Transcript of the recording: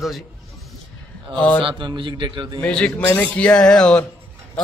जी। और साथ में म्यूजिक डायरेक्टर दिए। म्यूजिक मैंने किया है और।